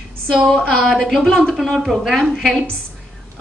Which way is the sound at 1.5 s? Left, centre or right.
Centre.